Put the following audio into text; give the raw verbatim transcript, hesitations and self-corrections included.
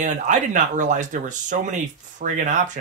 And I did not realize there were so many friggin' options.